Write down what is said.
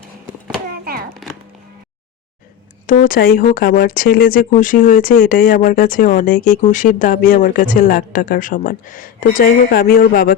তো যাই হোক, আমার ছেলে যে খুশি হয়েছে এটাই আমার কাছে অনেক। এই খুশির দামই আমার কাছে লাখ টাকার সমান। তো যাই হোক, আমি ওর বাবা।